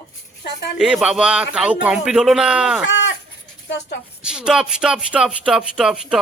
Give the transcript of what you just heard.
57। এ বাবা, cow complete হলো না। Stop. Stop, stop, stop, stop, stop, stop.